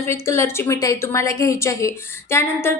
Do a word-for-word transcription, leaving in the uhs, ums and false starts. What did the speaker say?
सफेद कलरची मिठाई तुम्हाला घ्यायची आहे. त्यानंतर.